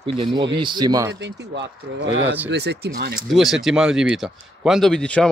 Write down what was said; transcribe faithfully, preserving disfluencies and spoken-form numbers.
Quindi è nuovissima. duemilaventiquattro, ragazzi, due settimane. Due settimane di vita. Quando vi diciamo